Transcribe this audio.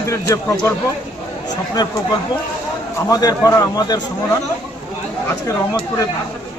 যে প্রকল্প, স্বপ্নের প্রকল্প, আমাদের পাড়া আমাদের সমাধান, আজকে রহমতপুরে।